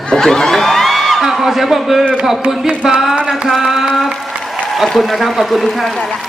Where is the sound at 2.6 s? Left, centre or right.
Right.